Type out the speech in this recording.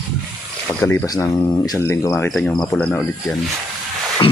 Pagkalipas ng isang linggo, makita nyo mapula na ulit yan.